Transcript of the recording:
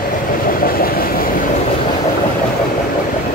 (no speech)